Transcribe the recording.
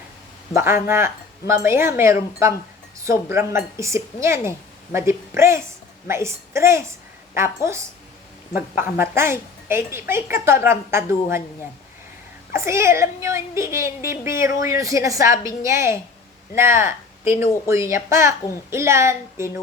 Baka nga mamaya meron pang sobrang mag-isip niyan eh. Ma-depress, ma-stress, tapos magpakamatay. Eh di ba katarantaduhan yan? Kasi alam nyo, hindi biro yung sinasabi niya eh, na tinukoy niya pa kung ilan,